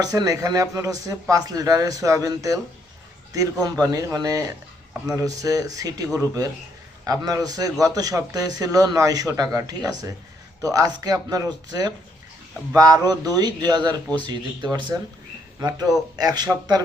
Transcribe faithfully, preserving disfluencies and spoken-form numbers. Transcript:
পারছেন, এখানে আপনার হচ্ছে পাঁচ লিটারের সয়াবিন তেল তীর কোম্পানির, মানে আপনার হচ্ছে সিটি গ্রুপের। আপনার হচ্ছে গত সপ্তাহে ছিল নয়শো টাকা, ঠিক আছে? তো আজকে আপনার হচ্ছে বারো দুই দুই হাজার পঁচিশ, দেখতে পাচ্ছেন, মাত্র এক সপ্তাহের।